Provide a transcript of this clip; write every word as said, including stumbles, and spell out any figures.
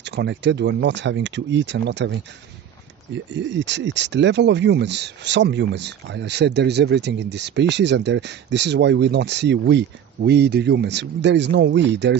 Connected, when not having to eat and not having, it's it's the level of humans, some humans. I, I said there is everything in this species, and there, this is why we don't see we, we the humans. There is no we, there.